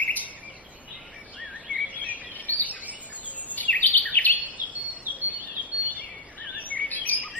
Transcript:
(no speech)